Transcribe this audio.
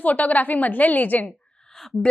Photography मधले legend.